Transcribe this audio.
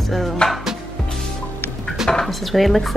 So this is what it looks